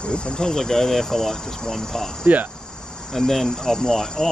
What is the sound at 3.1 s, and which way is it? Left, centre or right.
Speech, centre.